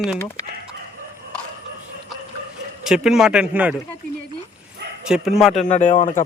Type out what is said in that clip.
నిన్ను చెప్పిన మాట వింటున్నాడు, చెప్పిన మాట విన్నాడు. ఏమనక.